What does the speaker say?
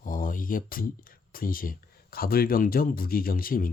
이게 분심, 가불병정, 무기경심,